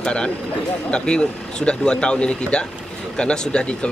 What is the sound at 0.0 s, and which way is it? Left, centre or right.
Speech, centre.